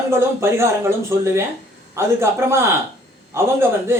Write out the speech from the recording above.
பலன்களும் பரிகாரங்களும் சொல்லுவேன். அதுக்கப்புறமா அவங்க வந்து